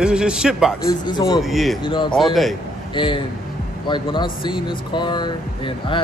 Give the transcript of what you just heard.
It's just shit box. It's horrible. Yeah. You know what I'm saying? All day. And like when I seen this car, and I